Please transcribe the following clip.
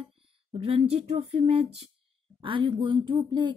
Ranji Trophy match are you going to play?